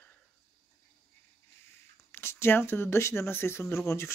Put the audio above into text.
Siedziałam wtedy do 17 z tą drugą dziewczyną.